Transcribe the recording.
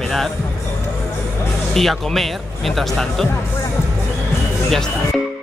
Esperar y a comer mientras tanto. Ya está.